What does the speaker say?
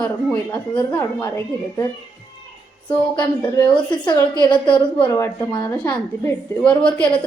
होईल असं जर झाडू मारायला गेलं तर. सो काय म्हणतात, व्यवस्थित सगळं केलं तरच बरं वाटतं, मनाला शांती भेटते. वरवर केलं तर.